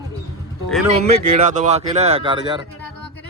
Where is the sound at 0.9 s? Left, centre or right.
Centre.